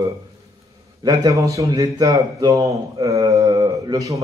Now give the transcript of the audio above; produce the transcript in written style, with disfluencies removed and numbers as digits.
L'intervention de l'État dans le chômage.